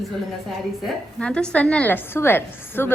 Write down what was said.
சொல்லுங்க சாரீஸ். நான் தான் சொன்னேன்ல, சுவர்.